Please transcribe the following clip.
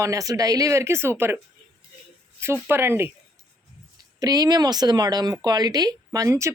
బాగున్నాయి అసలు. డైలీ వేర్కి సూపర్ సూపర్ అండి. ప్రీమియం వస్తుంది మేడం క్వాలిటీ, మంచి.